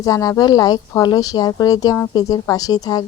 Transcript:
জানাবে, like follow share করে দিয়ে আমার পেজের পাশেই থাকবে।